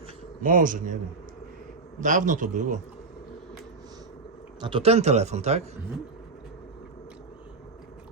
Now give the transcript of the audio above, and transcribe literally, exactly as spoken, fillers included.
Może, nie wiem. Dawno to było. A to ten telefon, tak? Mhm.